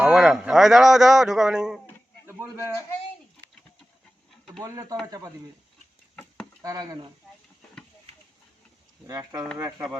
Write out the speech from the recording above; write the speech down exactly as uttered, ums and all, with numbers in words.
হবে না, এই দাঁড়াও দাঁড়াও, ঢুকাবে নি। তো বলবে, তো বললে তবে চাপা দিবে, তার আগে না। একটা ধরে একটা।